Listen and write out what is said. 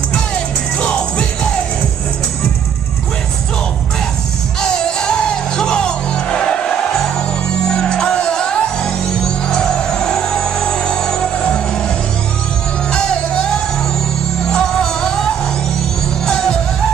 Hey, go Billy! Crystal meth! Hey, hey, come on! Hey, hey, hey.